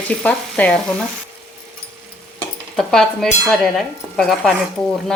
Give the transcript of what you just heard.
पात तयार होणार. तर 5 मिनिट झालेला आहे. बघा, पाणी पूर्ण.